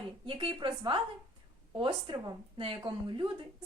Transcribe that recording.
Який прозвали островом, на якому люди.